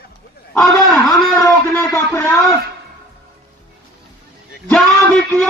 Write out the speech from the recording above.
अगर हमें रोकने का प्रयास जहां भी किया।